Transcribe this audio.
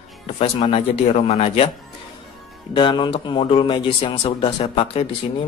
Device mana aja di ROM mana aja. Dan untuk modul Magisk yang sudah saya pakai di sini